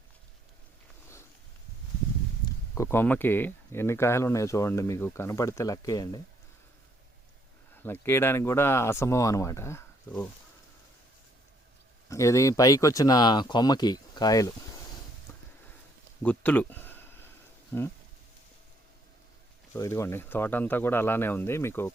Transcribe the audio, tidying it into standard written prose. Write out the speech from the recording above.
ఒక కొమ్మకి ఎన్ని కాయలు ఉన్నాయో చూడండి, మీకు కనపడితే లెక్కేయండి. లెక్కేయడానికి కూడా అసంభవం అనమాట. సో ఇది పైకి వచ్చిన కొమ్మకి కాయలు గుత్తులు. సో ఇదిగోండి, తోటంతా కూడా అలానే ఉంది. మీకు.